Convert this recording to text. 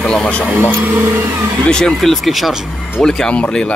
الله ما شاء الله. البشير مكلف كيشارجي، هو اللي كيعمر ليه.